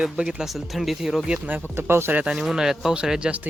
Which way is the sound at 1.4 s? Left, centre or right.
Right.